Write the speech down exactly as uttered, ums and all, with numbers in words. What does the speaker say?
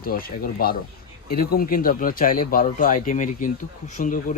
দশ, এগারো, বারো, এরকম কিন্তু আপনারা চাইলে বারোটা আইটেমেরই কিন্তু খুব সুন্দর করে।